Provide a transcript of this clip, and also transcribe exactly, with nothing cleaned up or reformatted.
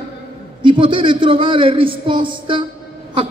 Di poter trovare risposta a